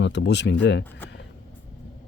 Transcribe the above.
어떤 모습인데.